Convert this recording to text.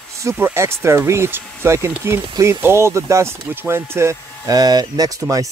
super extra reach, so I can clean all the dust which went next to my